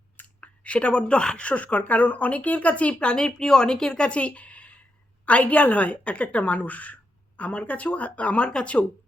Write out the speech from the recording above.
সেটা বড্ড হাস্যকর, কারণ অনেকের কাছেই প্রাণের প্রিয়, অনেকের কাছেই আইডিয়াল হয় এক একটা মানুষ। আমার কাছেও।